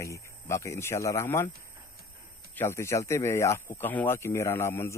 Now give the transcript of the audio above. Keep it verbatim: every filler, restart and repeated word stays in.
बाकी इंशाअल्लाह रहमान चलते चलते मैं आपको कहूँगा कि मेरा नाम मंजूर।